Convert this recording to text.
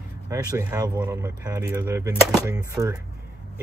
I actually have one on my patio that I've been using for